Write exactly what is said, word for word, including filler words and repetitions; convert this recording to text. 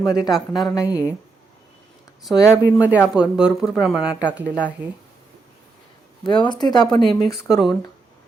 मध्ये टाकणार नाही आहे. सोयाबीनमध्ये आपण भरपूर प्रमाणात टाकलेलं आहे. व्यवस्थित आपण हे मिक्स करून.